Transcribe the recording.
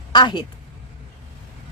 आहेत.